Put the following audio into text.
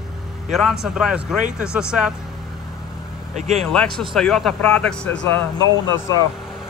It runs and drives great, as I said. Again, Lexus, Toyota products is known as